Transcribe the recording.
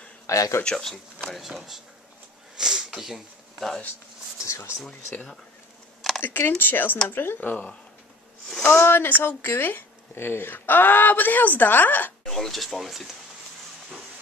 I got chips and curry sauce. You can. That is disgusting when you say that. The green shells and everything. Oh. Oh, and it's all gooey. Yeah. Oh, what the hell's that? I just vomited.